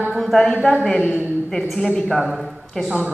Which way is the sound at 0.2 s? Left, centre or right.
Centre.